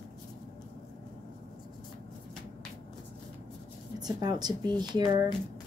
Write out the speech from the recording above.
It's about to be here.